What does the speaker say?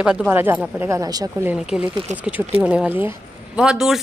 बाद दोबारा जाना पड़ेगा अनायशा को लेने के लिए क्योंकि उसकी छुट्टी होने वाली है। बहुत दूर।